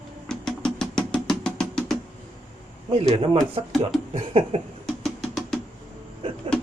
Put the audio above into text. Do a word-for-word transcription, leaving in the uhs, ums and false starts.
ไม่เหลือน้ำมันสักหยด